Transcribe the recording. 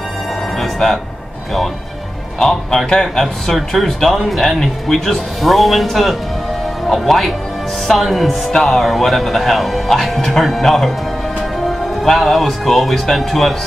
Where's that going? Oh, okay, episode 2's done, and we just threw him into a white sun star or whatever the hell. I don't know. Wow, that was cool. We spent 2 episodes.